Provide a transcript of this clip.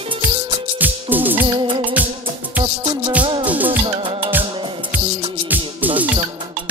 तुम्हें अपना बनाने की कसम।